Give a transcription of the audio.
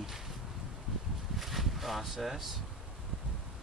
Process.